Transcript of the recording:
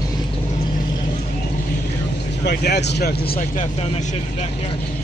It's my dad's truck, just like that. Found that shit in the backyard.